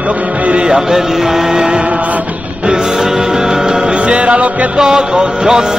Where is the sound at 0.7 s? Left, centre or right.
Centre; by 4.7 s right.